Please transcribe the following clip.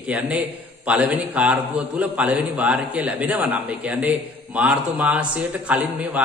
කියන්නේ පළවෙනි කාර්තුව තුල පළවෙනි වාරිකය ලැබෙනවා නම්, ඒ කියන්නේ මාර්තු මාසයට කලින් මේ